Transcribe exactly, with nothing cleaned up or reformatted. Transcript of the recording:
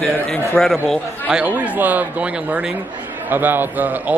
Incredible. I always love going and learning about uh, all